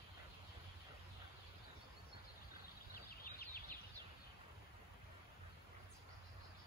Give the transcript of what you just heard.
(no speech)